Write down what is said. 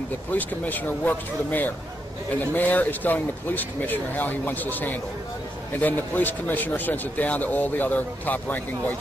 The police commissioner works for the mayor, and the mayor is telling the police commissioner how he wants this handled. And then the police commissioner sends it down to all the other top-ranking white.